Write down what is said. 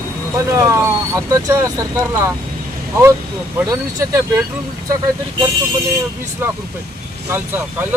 पण आताच्या सरकारला, अहो, फडणवीसच्या त्या बेडरूमचा काहीतरी खर्च म्हणजे 20 लाख रुपये कालचा.